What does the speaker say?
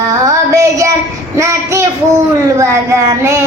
হবে জান্নাতি ফুল বাগানে।